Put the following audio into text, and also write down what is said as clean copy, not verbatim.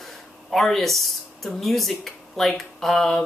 Artists, the music, like,